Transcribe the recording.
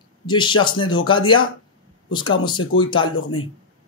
जिस शख्स ने धोखा दिया उसका मुझसे कोई ताल्लुक़ नहीं।